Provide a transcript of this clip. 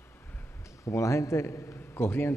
Como la gente corriente.